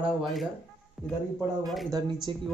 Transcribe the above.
हुआ है, इधर ही पड़ा हुआ है, इधर नीचे की।